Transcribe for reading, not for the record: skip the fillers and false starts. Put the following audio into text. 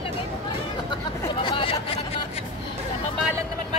Sa baba lang naman.